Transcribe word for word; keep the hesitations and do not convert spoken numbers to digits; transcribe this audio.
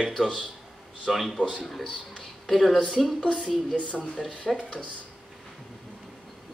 Perfectos son imposibles. Pero los imposibles son perfectos.